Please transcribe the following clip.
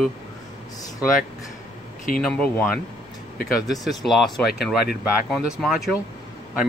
Select key number 1 because this is lost, so I can write it back on this module.